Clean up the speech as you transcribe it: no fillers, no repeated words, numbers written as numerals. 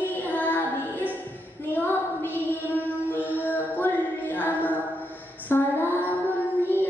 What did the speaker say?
فيها بإذن ربهم من كل أمر. سلام هي.